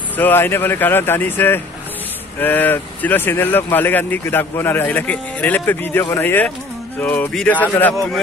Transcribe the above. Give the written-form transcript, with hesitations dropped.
So, ainé bole karon tani sé, silo channel lok malik anni gídakbon aru ailake relépé video bonaiye. So, video sém nolu appíngé.